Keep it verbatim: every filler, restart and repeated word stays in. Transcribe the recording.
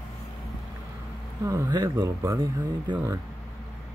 Oh, hey, little buddy, how you doing?